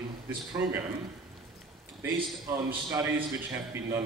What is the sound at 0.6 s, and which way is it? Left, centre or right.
Speech, centre.